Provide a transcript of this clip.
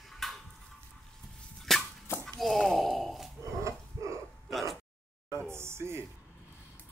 Whoa! That's sick.